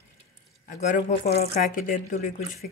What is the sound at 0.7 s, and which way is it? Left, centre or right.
Speech, left.